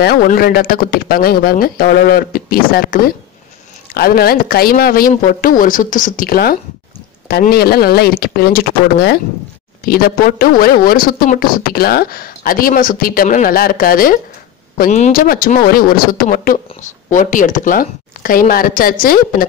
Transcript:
ஒன்று ரெண்டாக தான் குத்திருப்பாங்க. இங்கே பாருங்கள் எவ்வளோ எவ்வளோ ஒரு பீஸாக இருக்குது. அதனால இந்த கைமாவையும் போட்டு ஒரு சுற்று சுற்றிக்கலாம். தண்ணியெல்லாம் நல்லா இறுக்கி பிழிஞ்சிட்டு போடுங்க. இதை போட்டு ஒரே ஒரு சுற்று மட்டும் சுற்றிக்கலாம். அதிகமாக சுற்றிட்டோம்னா நல்லா இருக்காது. கொஞ்சமாக சும்மா ஒரே ஒரு சுற்று மட்டும் ஓட்டி எடுத்துக்கலாம். கைமா அரைச்சாச்சு. இப்போ இந்த